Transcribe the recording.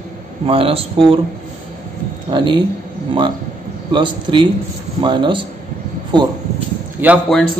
-4 आणि +3 -4 या पॉईंट्स.